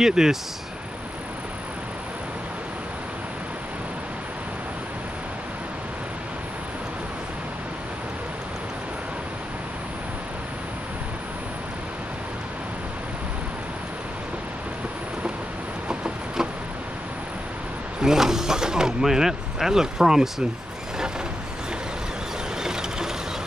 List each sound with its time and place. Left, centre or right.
0.0 s speech: centre
18.0 s vehicle: centre
22.6 s ratchet: centre